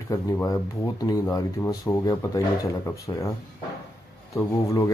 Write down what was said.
कर नहीं पाया, बहुत नींद आ रही थी, मैं सो गया, पता ही नहीं चला कब सोया। तो वो व्लॉग।